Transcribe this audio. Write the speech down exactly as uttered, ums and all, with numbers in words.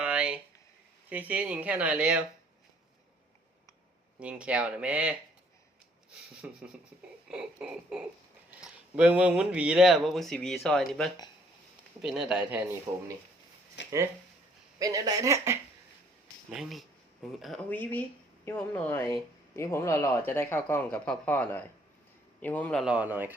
อย ชี้ชี้ยิงแค่หน่อยเร็ว ยิงแควนะแม่ เบิ่งเบิ่งมันหวีแล้วเบิ่งเบิ่งสิหวีซอยนี่เบิ่ง มันเป็นอะไรแท้นี่ผมนี่ ฮะ เป็นอะไรแท้ นั่งนี่เอาหวีหวีหวีผมหน่อยหวีผมหล่อๆจะได้เข้ากล้องกับพ่อพ่อหน่อย หวีผมหล่อๆหน่อย